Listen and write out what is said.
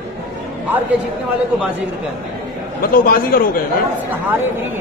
हार के जीतने वाले को बाजीगर कहते हैं। मतलब बाजीगर हो गए। पवन सिंह हारे नहीं।